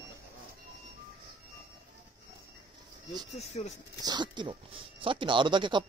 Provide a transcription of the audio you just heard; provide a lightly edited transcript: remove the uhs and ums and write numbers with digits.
4つ必要ですね。さっきのあれだけ買っ